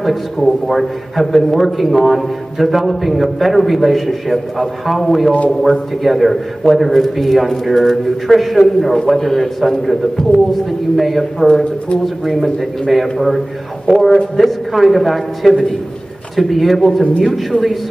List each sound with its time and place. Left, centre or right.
0.0 s a man's voice: centre
11.4 s speech: centre
12.0 s a man's voice: centre